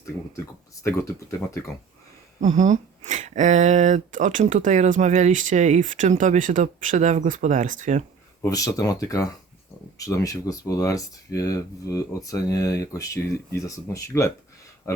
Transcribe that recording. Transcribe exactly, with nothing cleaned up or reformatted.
Tego, z tego typu tematyką. Mhm. E, o czym tutaj rozmawialiście i w czym tobie się to przyda w gospodarstwie? Powyższa tematyka przyda mi się w gospodarstwie w ocenie jakości i zasobności gleb. A